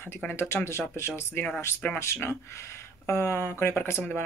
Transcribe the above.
Adică ne întorceam deja pe jos din oraș spre mașină. Că noi parcasem undeva.